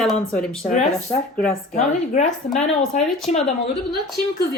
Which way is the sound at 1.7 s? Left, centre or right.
Left.